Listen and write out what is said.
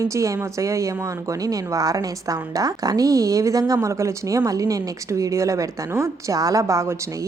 నుంచి ఏమొస్తాయో ఏమో అనుకొని నేను వారనేస్తా ఉండా. కానీ ఏ విధంగా మొలకలు వచ్చినాయో మళ్ళీ నేను నెక్స్ట్ వీడియోలో పెడతాను. చాలా బాగా వచ్చినాయి.